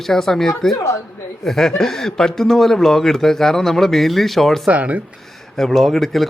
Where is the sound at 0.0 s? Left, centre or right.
Centre.